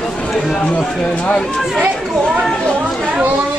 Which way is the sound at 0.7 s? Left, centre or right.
Left.